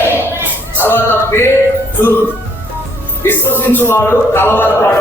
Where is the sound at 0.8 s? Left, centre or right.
Left.